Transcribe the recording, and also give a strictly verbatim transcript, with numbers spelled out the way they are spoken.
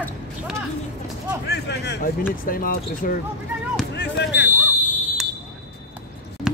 Three seconds. Five minutes time out, reserve. Three seconds.